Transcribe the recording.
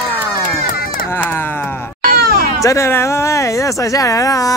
啊！真的来，喂喂，要甩下来了。